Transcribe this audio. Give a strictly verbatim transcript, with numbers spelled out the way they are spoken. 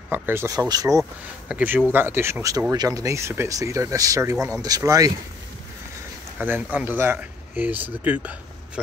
Up goes the false floor. That gives you all that additional storage underneath for bits that you don't necessarily want on display. And then under that is the goop for